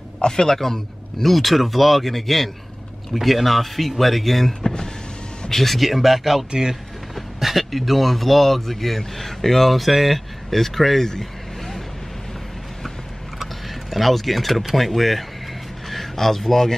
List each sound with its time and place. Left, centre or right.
0.5 s a man's voice: centre
6.5 s speech: right
7.2 s speech: centre
11.1 s vehicle: centre
13.4 s vehicle: centre
14.8 s speech: centre